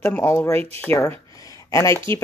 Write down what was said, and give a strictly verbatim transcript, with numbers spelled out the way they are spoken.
Them all right here. And I keep